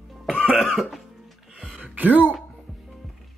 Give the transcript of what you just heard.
Cute.